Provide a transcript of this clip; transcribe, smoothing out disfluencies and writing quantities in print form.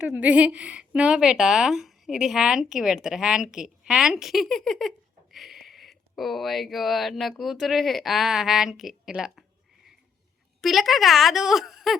ఉంది. నో బేటా, ఇది హ్యాండ్కి పెడతారు, హ్యాండ్కి. ఓ my God, నా కూతురు హ్యాండ్కి ఇలా. పిలక కాదు.